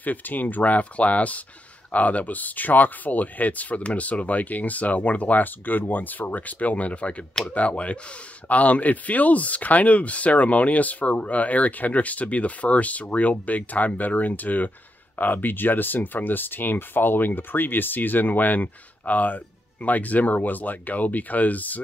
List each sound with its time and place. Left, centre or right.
0.0 s speech: left